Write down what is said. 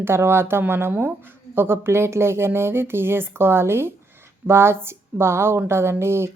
తర్వాత మనము ఒక ప్లేట్ లేక అనేది తీసేసుకోవాలి. బాగుంటుందండి.